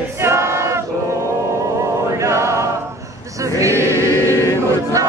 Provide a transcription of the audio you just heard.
Доля, згинуть.